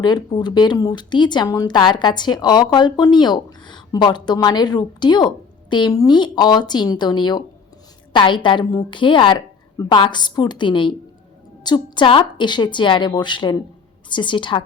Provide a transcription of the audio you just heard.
ঠাকুরের পূর্বের মূর্তি যেমন তার কাছে অকল্পনীয়, বর্তমানের রূপটিও তেমনি অচিন্তনীয়। তাই তার মুখে আর বাকস্ফূর্তি নেই। চুপচাপ এসে চেয়ারে বসলেন। শ্রী শ্রী।